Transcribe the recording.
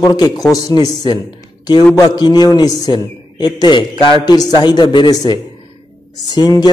সম্পর্কে খোঁজ নিচ্ছেন, কেউ বা কিনেও নিচ্ছেন। এতে কারটির চাহিদা বেড়েছে। সিঙ্গেল।